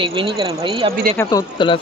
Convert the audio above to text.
देखबे नहीं करें भाई, अभी देखा तो तोला।